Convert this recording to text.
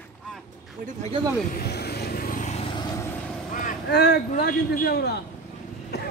ওইটা থেকে যাবে। এ গুড়া কিনতেছি আমরা।